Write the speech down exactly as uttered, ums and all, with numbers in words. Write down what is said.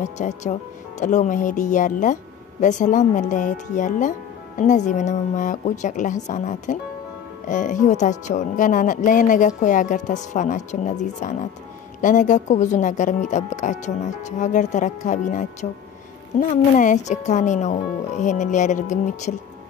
ቻቸው ጥሎ መሄድ እያለ፣ በሰላም መለያየት እያለ፣ እነዚህ ምንም የማያውቁ ጨቅላ ህጻናትን ህይወታቸውን ገና ለነገ እኮ የሀገር ተስፋ ናቸው። እነዚህ ህጻናት ለነገ እኮ ብዙ ነገር የሚጠብቃቸው ናቸው። ሀገር ተረካቢ ናቸው። እና ምን አይነት ጭካኔ ነው ይሄንን ሊያደርግ የሚችል?